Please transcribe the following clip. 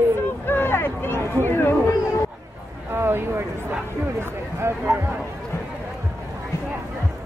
So good. Thank you. Oh, you are just the cutest thing ever.